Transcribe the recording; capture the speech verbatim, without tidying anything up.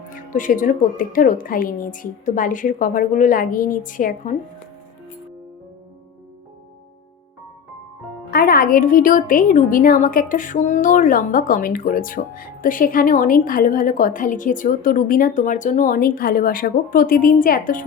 তো সেজন্য প্রত্যেকটা রোদ খাইয়ে নিয়েছি। তো বালিশের কভারগুলো লাগিয়ে নিচ্ছি এখন। আর আগের ভিডিওতে রুবিনা আমাকে একটা সুন্দর লম্বা কমেন্ট করেছো, তো সেখানে অনেক ভালো ভালো কথা লিখেছো। তো রুবিনা, তোমার জন্য অনেক ভালোবাসা গো। প্রতিদিন যে এত।